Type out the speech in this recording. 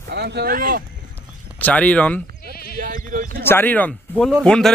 4 run, 4 run. ପୁଣି ଥରେ।